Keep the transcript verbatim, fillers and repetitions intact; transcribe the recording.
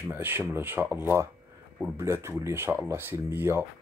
يجمع الشمل ان شاء الله، والبلاد تولي ان شاء الله سلمية.